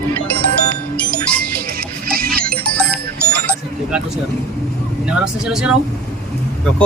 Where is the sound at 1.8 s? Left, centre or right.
Right.